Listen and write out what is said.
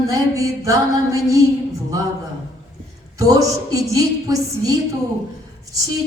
Небі дана мені влада. Тож ідіть по світу, вчіть.